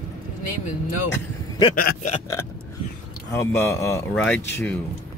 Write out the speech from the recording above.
His name is No. How about Raichu?